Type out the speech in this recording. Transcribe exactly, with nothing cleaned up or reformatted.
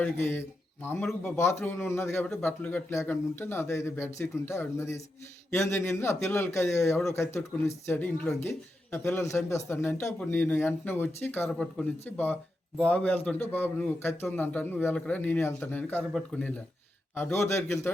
వాడికి మామూలుగా బాత్రూంలో ఉన్నది కాబట్టి బట్టలు గట్ట లేకుండా ఉంటే నాదైతే బెడ్షీట్ ఉంటే ఆవిడ మీద వేసి ఏం జరిగింది, ఆ పిల్లలకి ఎవడో కత్తి పట్టుకుని వచ్చాడు ఇంట్లోకి, నా పిల్లలు చంపేస్తానంటే అప్పుడు నేను వెంటనే వచ్చి కర్ర పట్టుకొని వచ్చి బా బాబు వెళ్తుంటే బాబు నువ్వు కత్తి ఉంది అంటాను, నువ్వు వెళ్ళకరా నేనే వెళ్తానని కర్ర పట్టుకుని వెళ్ళాను. ఆ డోర్ దగ్గరికి వెళ్తాడు.